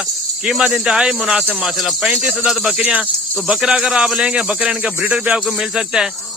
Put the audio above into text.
कीमत इंतहाई मुनासिब माशाल्लाह। 35 अदद बकरियां, तो बकरा अगर आप लेंगे, बकरे इनका ब्रीडर भी आपको मिल सकता है।